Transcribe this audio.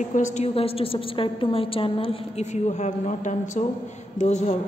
Request you guys to subscribe to my channel if you have not done so. Those who have